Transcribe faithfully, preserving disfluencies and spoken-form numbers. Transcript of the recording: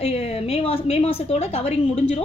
மே மாதம் மே மாதத்தோட கவரிங் முடிஞ்சிரும்.